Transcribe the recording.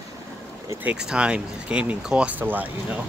It takes time. Gaming costs a lot, you know.